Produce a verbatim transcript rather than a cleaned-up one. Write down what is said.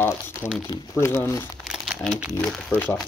Box twenty-two Prizms. Thank you with the first off.